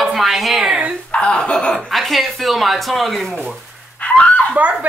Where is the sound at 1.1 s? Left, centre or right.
Centre.